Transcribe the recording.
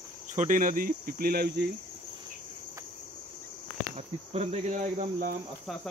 छोटी नदी पिपली लाईव्हची. तिथपर्यंत गेला एकदम लांब असा असा.